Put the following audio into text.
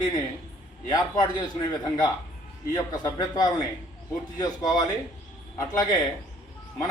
ఏర్పాటు చేసుకునే విధంగా ఈ యొక్క సభ్యత్వాలని పూర్తి చేసుకోవాలి. అట్లాగే మన